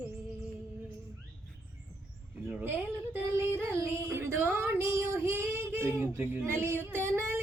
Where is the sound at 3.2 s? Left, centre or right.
Right.